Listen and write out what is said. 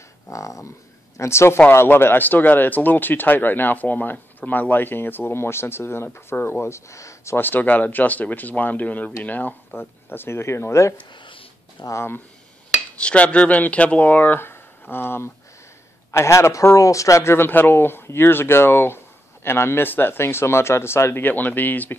And so far, I love it. I still got it. It's a little too tight right now for my liking. It's a little more sensitive than I prefer it was. So I still got to adjust it, which is why I'm doing the review now. But that's neither here nor there. Strap-driven Kevlar. I had a Pearl strap-driven pedal years ago, and I missed that thing so much I decided to get one of these.